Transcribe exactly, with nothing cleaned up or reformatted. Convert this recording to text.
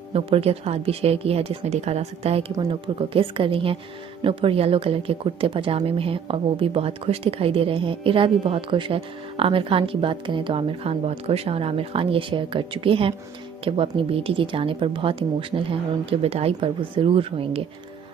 नूपुर के साथ भी शेयर की है, जिसमें देखा जा सकता है कि वो नूपुर को किस कर रही हैं। नूपुर येलो कलर के कुर्ते पजामे में हैं और वो भी बहुत खुश दिखाई दे रहे हैं। इरा भी बहुत खुश है। आमिर खान की बात करें तो आमिर खान बहुत खुश हैं और आमिर खान ये शेयर कर चुके हैं कि वो अपनी बेटी के जाने पर बहुत इमोशनल हैं और उनके विदाई पर वो ज़रूर रोएंगे।